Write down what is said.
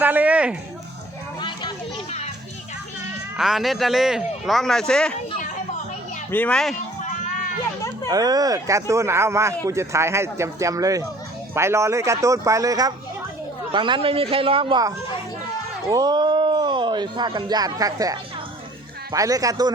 นาลี เนตนาลีลองหน่อยสิ มีไหม เออการ์ตูนเอามา กูจะถ่ายให้แจมๆเลย ไปรอเลยการ์ตูนไปเลยครับ ฝั่งนั้นไม่มีใครลองบ่ โอ้ยพากันญาติคักแท้ ไปเลยการ์ตูน